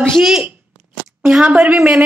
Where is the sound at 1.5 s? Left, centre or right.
Right.